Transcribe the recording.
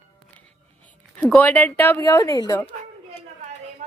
Golden tub घेऊन yellow.